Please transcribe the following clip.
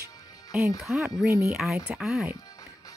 and caught Remy eye to eye.